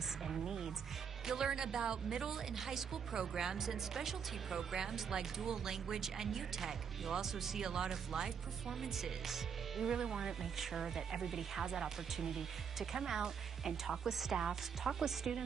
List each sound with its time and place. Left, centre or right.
0.2 s music: centre
1.2 s a woman's voice: centre
9.8 s speech: right
10.4 s a woman's voice: centre